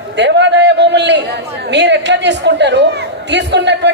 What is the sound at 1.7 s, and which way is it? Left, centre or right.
A woman's voice, right.